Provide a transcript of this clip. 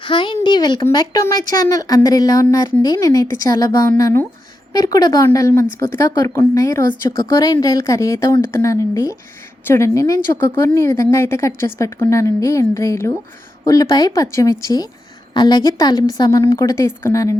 Hi అండి, welcome back to my channel. అందరు ఎలా ఉన్నారండి? నేనైతే చాలా బాగున్నాను. మీరు కూడా బాగుండాలని మనస్ఫూర్తిగా కోరుకుంటున్నాను. ఈరోజు చుక్కకూర ఎండ్రాయిల కర్రీ అయితే వండుతున్నానండి. చూడండి, నేను చుక్కకూరని ఈ విధంగా అయితే కట్ చేసి పెట్టుకున్నానండి. ఎండ్రాయిలు, ఉల్లిపాయ, పచ్చిమిర్చి, అలాగే తాలింపు సామానం కూడా తీసుకున్నానండి.